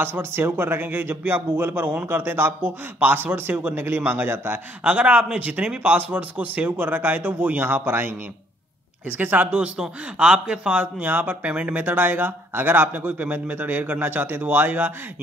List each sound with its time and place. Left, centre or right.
0.0 s a man's voice: right
9.1 s a man's voice: right